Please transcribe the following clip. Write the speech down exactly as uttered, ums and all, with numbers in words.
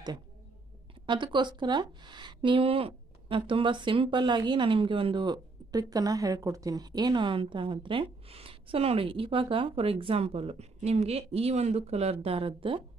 ಅದಕ್ಕೋಸ್ಕರ ನೀವು ತುಂಬ ಸಿಂಪಲ್ಲಾಗಿ ನಾನು ನಿಮಗೆ ಒಂದು ಟ್ರಿಕ್ಕನ್ನು ಹೇಳ್ಕೊಡ್ತೀನಿ. ಏನು ಅಂತ ಅಂದರೆ, ಸೊ ನೋಡಿ, ಇವಾಗ ಫಾರ್ ಎಕ್ಸಾಂಪಲು ನಿಮಗೆ ಈ ಒಂದು ಕಲರ್ ದಾರದ.